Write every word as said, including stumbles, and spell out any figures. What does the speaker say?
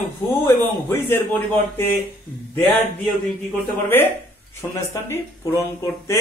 হু এবং হুইজের পরিবর্তে দ্যাট দিয়েও তুমি কি করতে পারবে? শূন্যস্থানটি পূরণ করতে।